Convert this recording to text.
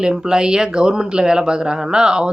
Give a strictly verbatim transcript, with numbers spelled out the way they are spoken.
எம்ப்ளாயியாக கவர்மெண்ட்டில் வேலை பார்க்குறாங்கன்னா.